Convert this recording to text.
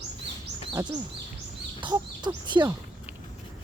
아주 톡톡 튀어.